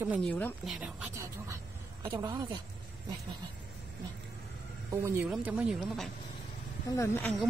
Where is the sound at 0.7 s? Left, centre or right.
Centre.